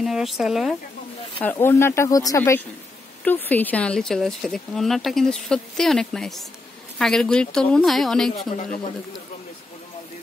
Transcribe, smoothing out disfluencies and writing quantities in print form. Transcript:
সালোয়ার আর ওড়নাটা হচ্ছে আবার একটু ফেশনালি চলে আসবে। দেখুন ওড়নাটা কিন্তু সত্যি অনেক নাইস, আগের গুলির তুলনায় অনেক সুন্দর।